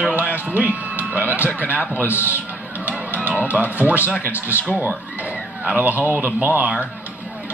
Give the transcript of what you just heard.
Last week. Well, it took Kannapolis about 4 seconds to score. Out of the hole to Marr.